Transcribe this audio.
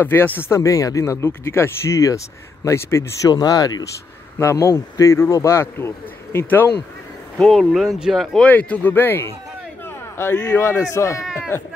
Travessas também, ali na Duque de Caxias, na Expedicionários, na Monteiro Lobato. Então, Rolândia... Oi, tudo bem? Aí, olha só.